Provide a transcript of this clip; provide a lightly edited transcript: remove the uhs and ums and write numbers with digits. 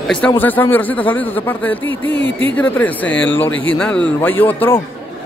Ahí estamos, ahí está mi receta, saludos de parte del Tigre 13, el original, hay otro.